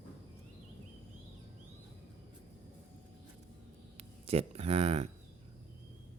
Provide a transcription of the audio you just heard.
75